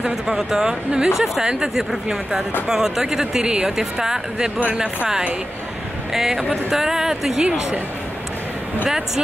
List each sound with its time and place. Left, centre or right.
0.3 s speech: centre
6.1 s speech: centre
8.8 s speech: centre